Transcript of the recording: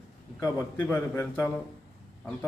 ఇంకా భక్తి పెంచాలో అంతా.